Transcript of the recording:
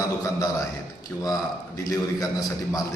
दुकानदार आहेत किंवा डिलिव्हरी करण्यासाठी माल.